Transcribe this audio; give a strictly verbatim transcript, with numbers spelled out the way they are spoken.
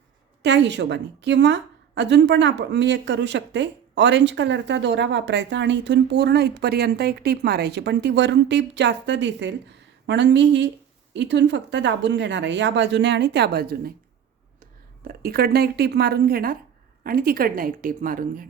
त्या हिशोबाने. किंवा अजून पण आप मी एक करू शकते, ऑरेंज कलरचा दोरा वापरायचा आणि इथून पूर्ण इथपर्यंत एक टीप मारायची, पण ती वरून टीप जास्त दिसेल म्हणून मी ही इथून फक्त दाबून घेणार आहे, या बाजूने आणि त्या बाजूने. तर इकडनं एक टीप मारून घेणार आणि तिकडनं एक टीप मारून घेणार.